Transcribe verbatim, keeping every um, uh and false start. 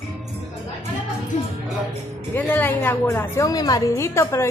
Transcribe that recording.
Viene la inauguración, mi maridito, pero